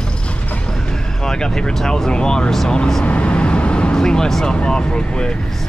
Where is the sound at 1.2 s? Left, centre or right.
Centre.